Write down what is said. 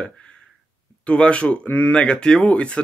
Tu vašu negativu i.